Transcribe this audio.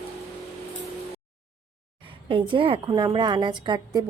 এই যে এখন আমরা আনাজ কাটতে।